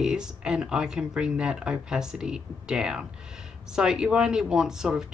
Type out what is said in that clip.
And I can bring that opacity down. So you only want sort of